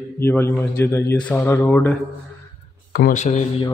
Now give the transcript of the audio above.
ये वाली मस्जिद है, ये सारा रोड है, कमर्शियल एरिया।